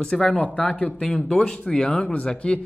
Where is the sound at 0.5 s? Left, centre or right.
Left.